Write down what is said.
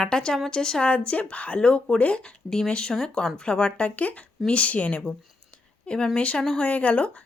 কাঁটা চামচের সাহায্যে ভালো করে ডিমের সঙ্গে কর্নফ্লাওয়ারটাকে মিশিয়ে নেব। এবার মেশানো হয়ে গেল।